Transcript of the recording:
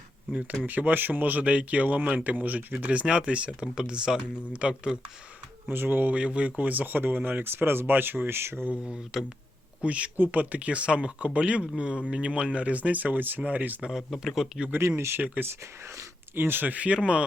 Ну, там, хіба що, може, деякі елементи можуть відрізнятися там по дизайну. Ну, так то, можливо, ви коли заходили на AliExpress, бачили, що там купа таких самих кабелів, ну, мінімальна різниця, але ціна різна. От, наприклад, Ugreen ще якась інша фірма.